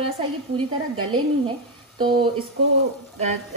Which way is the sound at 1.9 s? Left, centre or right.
Centre.